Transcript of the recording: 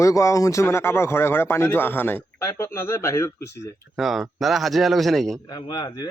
মই কোৱা শুনছোঁ মানে কাৰোবাৰ ঘৰে ঘৰে পানীটো অহা নাই। পাইপত নাযায়, বাহিৰত গুচি যায়। অঁ, দাদা হাজিৰা লৈছে নেকি? মই হাজিৰা।